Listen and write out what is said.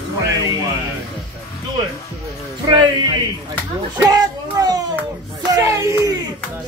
2, 3, 4, 6!